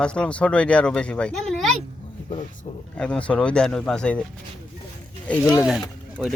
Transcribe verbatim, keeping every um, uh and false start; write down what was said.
মাছগুলো ছোট, এটা আরো বেশি ভাই, একদম ছোট। ওই দেন, ওই মাছ, এই- এইগুলো দেন। ওইটা।